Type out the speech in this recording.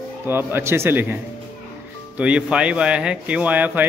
तो आप अच्छे से लिखें। तो ये 5 आया है, क्यों आया 5?